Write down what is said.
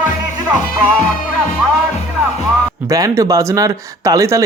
Band বাজনার তালে তালে।